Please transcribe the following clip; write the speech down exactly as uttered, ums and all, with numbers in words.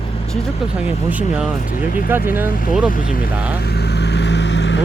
지적도상에 보시면 여기까지는 도로 부지입니다.